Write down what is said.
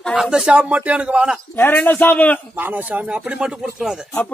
அந்த சாபம் மட்டும் எனக்கு வேணாம். வேற என்ன சாபம்? வேணாம் சாமி, அப்படி மட்டும் கொடுத்துறாத.